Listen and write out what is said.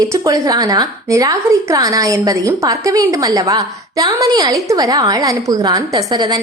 ஏற்றுக்கொள்கிறானா நிராகரிக்கிறானா என்பதையும் பார்க்க வேண்டும் அல்லவா? ராமனை அழைத்து வர ஆள் அனுப்புகிறான் தசரதன்.